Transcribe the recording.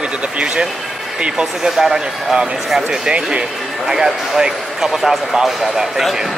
We did the fusion. Hey, you posted that on your Instagram too. Thank you. I got like a couple thousand followers out of that. Thank you.